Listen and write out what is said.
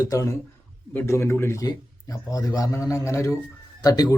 ാണ് ബെഡ്റൂമിന്റെ ഉള്ളിലേക്ക്. അപ്പോൾ അത് കാരണം തന്നെ അങ്ങനെ ഒരു തട്ടിക്കൂട്ട്.